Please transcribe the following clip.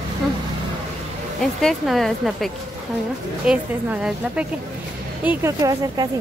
Este es Novedades La Peque. A ver, este es Novedades La Peque. Y creo que va a ser casi.